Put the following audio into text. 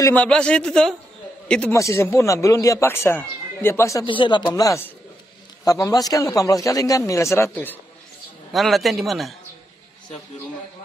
15 itu toh, itu masih sempurna, belum dia paksa. Dia paksa bisa 18. 18 kan, 18 kali kan nilai 100. Ngana latihan di mana? Siap, di rumah.